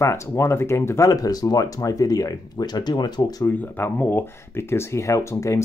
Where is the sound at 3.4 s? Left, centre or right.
Left.